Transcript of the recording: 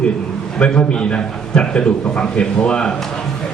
อื่นไม่ค่อยมีนะจัดกระดูกกับฝังเข็มเพราะว่า